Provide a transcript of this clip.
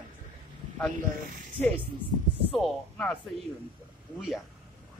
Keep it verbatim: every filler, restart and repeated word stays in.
子，安呢确实是受纳税义务人的抚养。